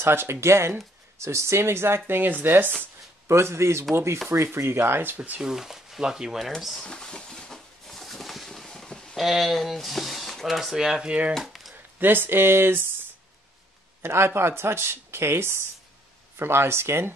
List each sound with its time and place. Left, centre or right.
0.0 s speech: right
3.3 s a man's voice: right
4.6 s speech: right
5.4 s speech: centre
6.8 s a sound: centre
9.1 s speech: centre
11.3 s a sound: centre
12.0 s speech: right
14.0 s speech: right